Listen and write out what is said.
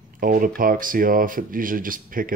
old epoxy off. It usually just pick